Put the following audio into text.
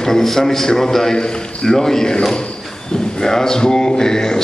פרנסה מסירות דיג לא יהיה לו, ואז הוא.